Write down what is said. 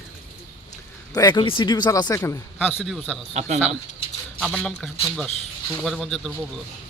তো এখন কি সিডিও স্যার আছে এখানে? হ্যাঁ, সিডিও স্যার আছে। আপনার নাম? আমার নাম কাশিম দাস, ফুলবাড়ি পঞ্চায়েতের উপপ্রধান।